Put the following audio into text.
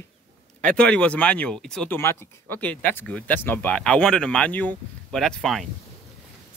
I thought it was manual. It's automatic. Okay, that's good. That's not bad. I wanted a manual, but that's fine.